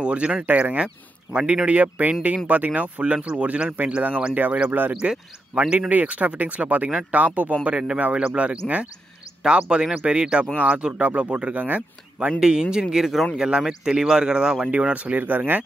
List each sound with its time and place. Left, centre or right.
0.0 s speech: right
4.3 s speech: right
5.5 s speech: right
5.9 s speech: right
12.3 s speech: centre; by 15.6 s right